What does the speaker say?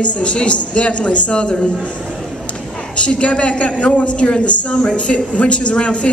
So she's definitely Southern. She'd go back up north during the summer when she was around